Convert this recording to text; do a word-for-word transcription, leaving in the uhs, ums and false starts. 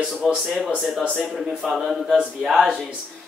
Você, você está sempre me falando das viagens.